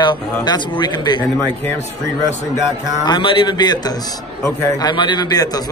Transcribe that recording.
That's where we can be. And my camps, freedwrestling.com. I might even be at those. Okay. I might even be at those.